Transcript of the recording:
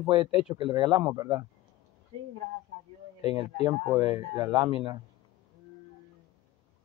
Fue de techo que le regalamos, ¿verdad? Sí, gracias a Dios. En el tiempo de la lámina.